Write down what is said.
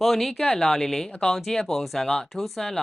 ပုံနီးကပ်လာလေလေအကောင်ကြီးရဲ့ပုံစံကထူးဆန်းလာ။